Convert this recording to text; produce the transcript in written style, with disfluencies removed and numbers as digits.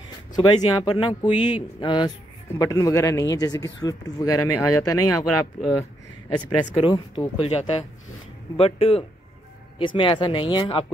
So guys यहाँ पर ना कोई बटन वगैरह नहीं है, जैसे कि स्विफ्ट वगैरह में आ जाता है ना, यहाँ पर आप ऐसे प्रेस करो तो खुल जाता है, बट इसमें ऐसा नहीं है। आपको।